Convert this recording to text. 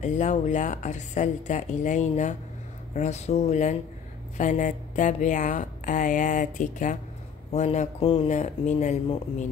لولا أرسلت إلينا رسولا فنتبع آياتك ونكون من المؤمنين.